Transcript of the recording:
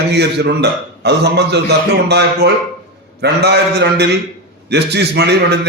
അംഗീകരിച്ചിട്ടുണ്ട്. അത് സംബന്ധിച്ചൊരു തർക്കമുണ്ടായപ്പോൾ 2002 ജസ്റ്റിസ് മണിമണിന്റെ